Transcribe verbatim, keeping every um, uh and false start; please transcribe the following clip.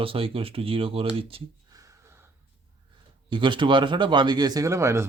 Equals to zero করে দিচ্ছি। Equals to বারোশোটা বাঁদিকে এসে গেলে মাইনাস।